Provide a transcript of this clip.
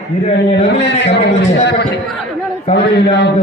இரு அணிகளும் கபடி விழாவுக்கு.